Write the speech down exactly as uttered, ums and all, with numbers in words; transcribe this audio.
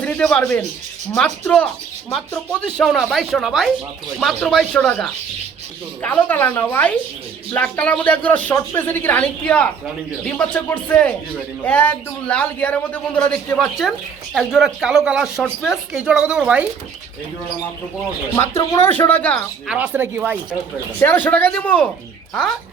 নিতে পারবেন মাত্র মাত্র পঁচিশশো না, বাইশশো না ভাই, মাত্র বাইশশো টাকা। কালো কালার না ভাই, ব্ল্যাক কালার মধ্যে একজোড়া শর্ট পেসের কি running pair? Running pair। ডিম বাচ্চা করছে। জি ভাই, ডিম বাচ্চা। একদম লাল গিয়ারের মধ্যে বন্ধুরা দেখতে পাচ্ছেন এক জোড়া কালো colour short face. এই জোড়া কত করে ভাই? এই জোড়াটা মাত্র পনেরোশো। মাত্র পনেরোশো টাকা। আর আছে নাকি ভাই? তেরোশো টাকা। তেরোশো টাকা দেবো। হ্যাঁ।